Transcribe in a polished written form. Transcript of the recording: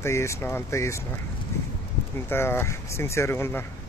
చేసిన, అంత చేసిన, ఇంత సిన్సియర్గా ఉన్నా.